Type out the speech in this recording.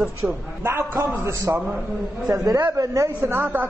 Of tshuva. Now comes the summer. Says the Rebbe, Neisen Ata.